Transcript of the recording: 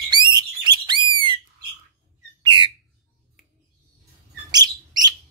(no speech)